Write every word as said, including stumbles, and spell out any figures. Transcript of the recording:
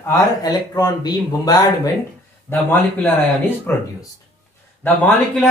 Or electron beam bombardment, the molecular ion is produced. The molecular